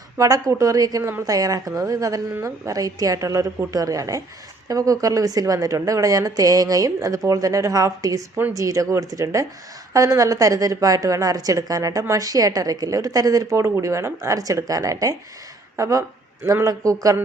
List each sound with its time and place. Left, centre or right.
0.2 s a woman's voice: right